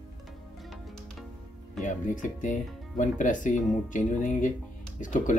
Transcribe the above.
ये आप देख सकते हैं, वन प्रेस से ये मोड चेंज हो जाएंगे। इसको।